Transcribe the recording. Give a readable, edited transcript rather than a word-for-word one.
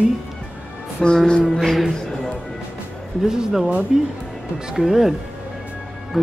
This is the lobby. Looks good.